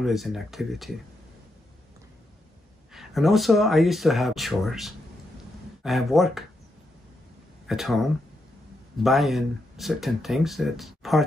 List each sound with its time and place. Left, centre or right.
0.0 s speech: centre
2.9 s speech: centre
7.6 s speech: centre